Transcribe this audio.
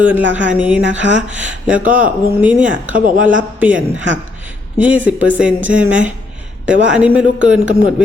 นราคานี้นะคะ แล้วก็วงนี้เนี่ยเขาบอกว่ารับเปลี่ยนหัก 20%ใช่ไหม แต่ว่าอันนี้ไม่รู้เกินกำหนด